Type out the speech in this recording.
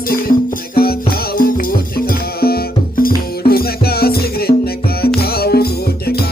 Cigarette नका खाऊ गुटखा, ओढू नका सिगरेट नका खाऊ गुटखा.